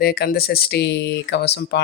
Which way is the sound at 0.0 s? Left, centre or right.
Left.